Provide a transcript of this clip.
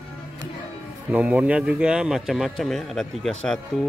Nomornya juga macam-macam ya, ada 31,